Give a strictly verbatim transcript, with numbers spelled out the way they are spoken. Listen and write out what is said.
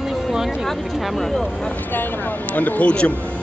Flaunting the camera. On the podium.